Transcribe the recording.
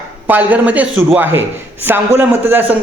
पालघरमध्ये सुरू आहे. सांगोला मतदारसंघ.